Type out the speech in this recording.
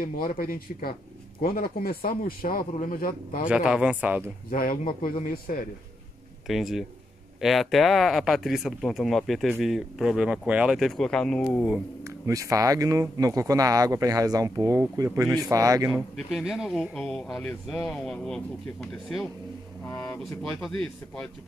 Demora para identificar. Quando ela começar a murchar, o problema já está Já está avançado. Já é alguma coisa meio séria. Entendi. É, até a Patrícia do Plantando no AP teve problema com ela e teve que colocar no esfagno, não, colocou na água para enraizar um pouco, depois no esfagno. Então, dependendo a lesão, o que aconteceu, você pode fazer isso. Você pode, tipo,